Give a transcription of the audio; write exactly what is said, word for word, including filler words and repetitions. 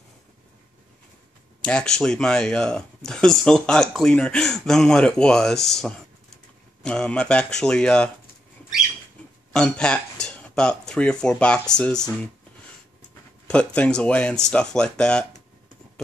Actually, my, uh, this is a lot cleaner than what it was. Um, I've actually, uh, unpacked about three or four boxes and put things away and stuff like that.